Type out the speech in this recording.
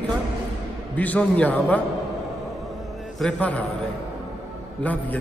Bisognava preparare la via.